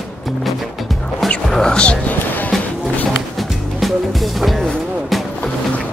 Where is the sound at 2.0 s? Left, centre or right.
Left.